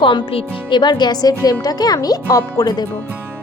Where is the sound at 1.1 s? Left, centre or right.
Left.